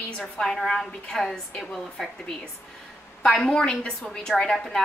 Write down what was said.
Bees are flying around because it will affect the bees. By morning, this will be dried up enough.